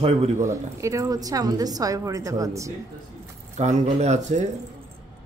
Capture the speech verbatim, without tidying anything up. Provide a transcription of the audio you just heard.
ছয় ভরি গলাটা। এটা হচ্ছে আমাদের ছয় ভরিতে পাচ্ছি। কান গলে আছে।